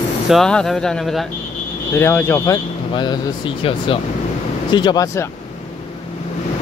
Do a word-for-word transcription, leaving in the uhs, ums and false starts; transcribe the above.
十八号台北站，台北站，十点二十九分，我的是 C 七二四哦，C 九八四啊。